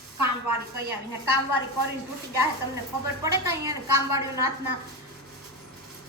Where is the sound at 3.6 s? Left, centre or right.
Centre.